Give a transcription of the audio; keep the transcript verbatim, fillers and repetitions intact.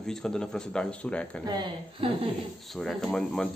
Vídeo com a dona França da Rio Sureca, né? É. Sureca manda.